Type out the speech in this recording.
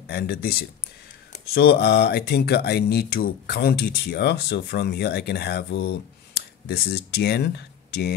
And this is. So I think I need to count it here. So from here I can have this is 10, 10.